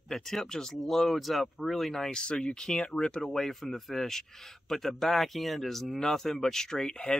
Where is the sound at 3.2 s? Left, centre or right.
Centre.